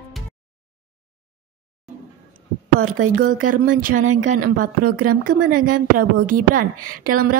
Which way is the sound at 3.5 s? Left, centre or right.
Right.